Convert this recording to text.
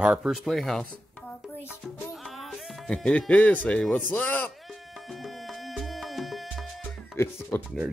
Harper's Playhouse. Harper's Playhouse. Say, what's up? It's so nerdy.